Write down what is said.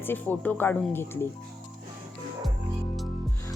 Photo काढून घेतले.